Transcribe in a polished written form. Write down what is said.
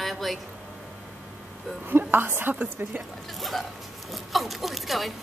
I have like, boom. I'll stop this video. Oh, it's going.